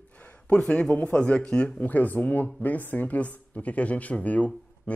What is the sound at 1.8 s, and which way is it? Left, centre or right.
A man's voice, left.